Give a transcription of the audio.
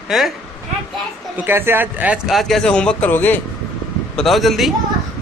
हैं? तो कैसे आज कैसे होमवर्क करोगे बताओ जल्दी।